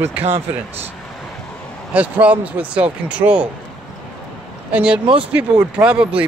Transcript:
With confidence, has problems with self-control. And yet most people would probably